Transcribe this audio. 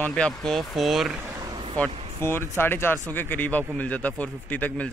पे आपको 450 के करीब आपको मिल जाता है, 450 तक मिल।